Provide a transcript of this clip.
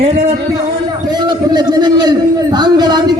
കേരളത്തിലെ ജനങ്ങൾ താങ്കൾ.